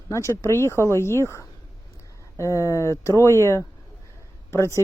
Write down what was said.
Значить, приїхало їх троє працівників.